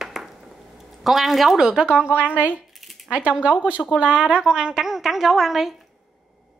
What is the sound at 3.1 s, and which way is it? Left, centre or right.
A woman's voice, right.